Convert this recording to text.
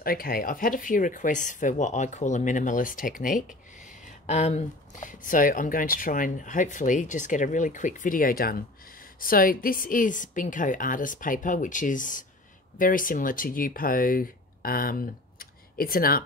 Okay, I've had a few requests for what I call a minimalist technique. So I'm going to try and hopefully just get a really quick video done. So this is Binco artist paper, which is very similar to Yupo. It's an art